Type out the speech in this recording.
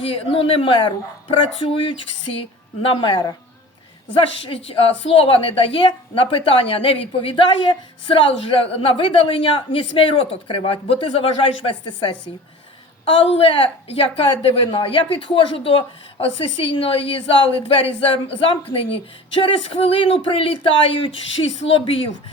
Ну не меру, працюють всі на мера. Слова не дає, на питання не відповідає, сразу же на видалення: "Не смій рот відкривати, бо ти заважаєш вести сесію". Але яка дивина, я підходжу до сесійної зали, двері замкнені, через хвилину прилітають шість лобів.